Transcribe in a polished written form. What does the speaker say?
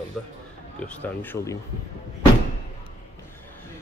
Da göstermiş olayım.